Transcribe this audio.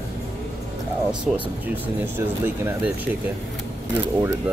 All sorts of juiciness just leaking out that chicken. Just ordered the